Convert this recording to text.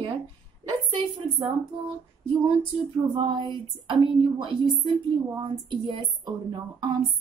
Let's say, for example, you want to provide, I mean, you simply want yes or no answer.